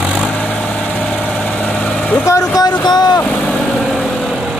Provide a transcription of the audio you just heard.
रुको रुको रुको।